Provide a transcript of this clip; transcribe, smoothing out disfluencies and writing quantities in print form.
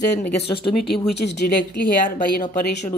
A gastrostomy tube which is directly here by an operation.